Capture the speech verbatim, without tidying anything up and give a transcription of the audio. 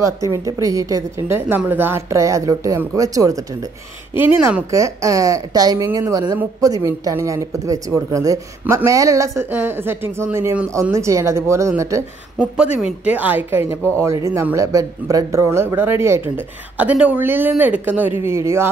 പത്ത് minute pre heat ചെയ്തിട്ടുണ്ട്. നമ്മളിത് ആ ട്രേ അതിലോട്ട് നമുക്ക് വെച്ച് കൊടുത്തിട്ടുണ്ട്. ഇനി നമുക്ക് ടൈമിംഗ് എന്ന് പറയുന്നത് മുപ്പത് മിനിറ്റാണ് ഞാനിപ്പോൾ ഇത് വെച്ച് കൊടുക്കുന്നത്. മേലുള്ള സെറ്റിങ്സ് ഒന്നും ഇനി ഒന്നും ചെയ്യേണ്ട, അതുപോലെ നിന്നിട്ട് മുപ്പത് മിനിറ്റ് ആയിക്കഴിഞ്ഞപ്പോൾ ഓൾറെഡി നമ്മൾ bed bread roll ഇവിടെ റെഡി ആയിട്ടുണ്ട്. അതിന്റെ ഉള്ളിൽ നിന്ന് എടുക്കുന്ന ഒരു വീഡിയോ.